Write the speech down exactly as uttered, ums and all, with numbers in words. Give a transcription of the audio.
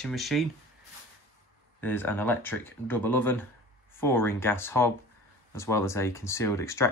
Machine. There's an electric double oven, four ring gas hob, as well as a concealed extraction.